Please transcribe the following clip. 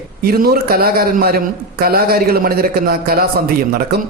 200 കലാകാരന്മാരും കലാകാരികളും അണിനിരക്കുന്ന കലാസന്ധ്യയും നടക്കും.